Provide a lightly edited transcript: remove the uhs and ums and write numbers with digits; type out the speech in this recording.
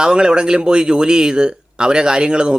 പാവങ്ങൾ എവിടെങ്കിലും പോയി ജോലി ചെയ്ത് അവരെ കാര്യങ്ങൾ.